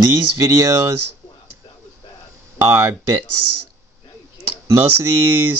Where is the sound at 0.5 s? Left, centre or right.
Right.